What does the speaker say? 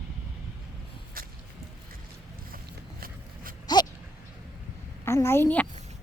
เฮ้ย อะไรเนี่ย